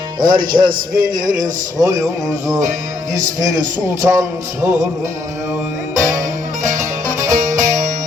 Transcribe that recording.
Herkes bilir soyumuzu, biz Pir Sultan torunuyuz.